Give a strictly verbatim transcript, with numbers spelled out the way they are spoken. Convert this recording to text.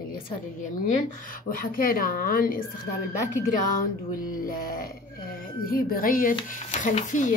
اليسار لليمين، وحكينا عن استخدام ال background وال اللي هي بغير خلفية.